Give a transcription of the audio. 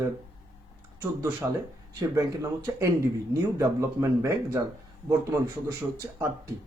2014 সালে। সেই ব্যাংকের নাম হচ্ছে NDB, new development bank, যার বর্তমান সদস্য হচ্ছে 8টি।